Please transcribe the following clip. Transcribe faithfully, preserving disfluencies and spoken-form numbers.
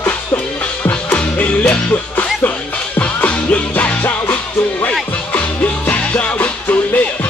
Stomp. And left foot stomp. You cha-cha with your right. You cha-cha with your left.